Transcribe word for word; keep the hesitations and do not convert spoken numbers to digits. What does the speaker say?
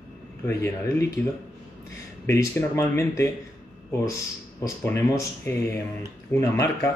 Rellenar el líquido. Veréis que normalmente os, os ponemos eh, una marca.